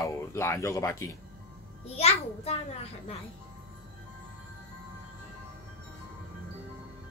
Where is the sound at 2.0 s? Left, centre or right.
Left.